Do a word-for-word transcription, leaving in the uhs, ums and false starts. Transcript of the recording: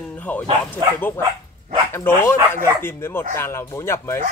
Hội nhóm trên Facebook ấy. Em đố mọi người tìm đến một đàn là bố nhập mấy.